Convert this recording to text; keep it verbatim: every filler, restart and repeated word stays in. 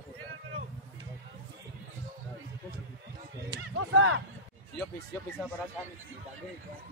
Si yo, si yo pisaba para acá, mi, mi cabeza.